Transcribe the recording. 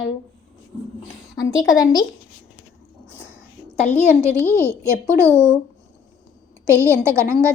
అంతే కదండి. తల్లిదండ్రులు ఎప్పుడు పెళ్ళి ఎంత ఘనంగా.